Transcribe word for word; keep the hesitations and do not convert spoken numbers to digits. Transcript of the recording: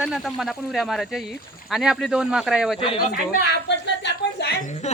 आता मना पण उड्या मारायच्या ही आणि आपली दोन माकरा यावाचे.